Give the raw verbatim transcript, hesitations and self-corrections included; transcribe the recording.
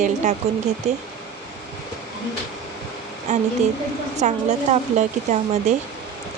तेल टाकून घेते आणि ते चांगलं तापलं की त्यामध्ये.